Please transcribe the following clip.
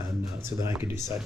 And so then I could decide.